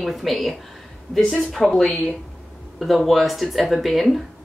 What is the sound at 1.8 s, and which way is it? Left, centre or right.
Speech, centre.